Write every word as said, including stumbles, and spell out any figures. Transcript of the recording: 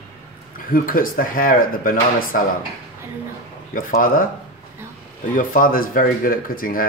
Who cuts the hair at the banana salon? I don't know. Your father? No. But your father's very good at cutting hair.